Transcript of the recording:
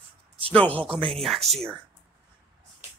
Snow Hulkamaniacs here.